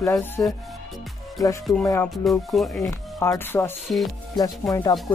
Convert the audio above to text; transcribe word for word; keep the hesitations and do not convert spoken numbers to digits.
Plus plus two में आप लोग को आठ सौ अस्सी प्लस पॉइंट आपको।